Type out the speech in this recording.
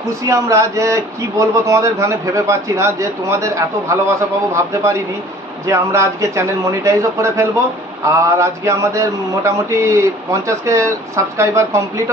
খুশি আমরা যে কি বলবো তোমাদের ধানে ভেবে পাচ্ছি না যে তোমাদের এত ভালোবাসা পাবো ভাবতে পারিনি যে আমরা আজকে চ্যানেল মনিটাইজও করে ফেলবো। আর আজকে আমাদের মোটামুটি 50K subscriber কমপ্লিটও।